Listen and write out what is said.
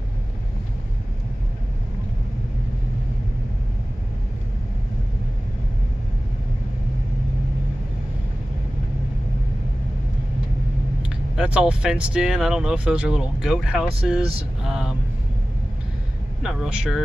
That's all fenced in. I don't know if those are little goat houses. Not real sure.